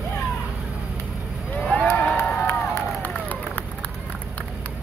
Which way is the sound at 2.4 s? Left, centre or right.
Left.